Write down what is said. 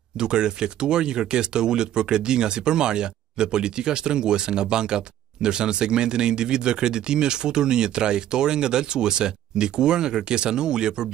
duke reflektuar një kërkesë të ulët për kredi nga sipërmarrja dhe politika shtrënguese nga bankat. Ndërsa në segmentin e individëve kreditimi është futur në një trajektore ngadalësuese, ndikuar nga kërkesa në ulje për.